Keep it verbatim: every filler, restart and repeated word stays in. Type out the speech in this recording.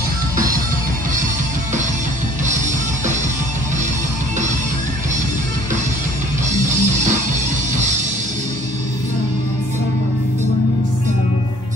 Fragments of our former self.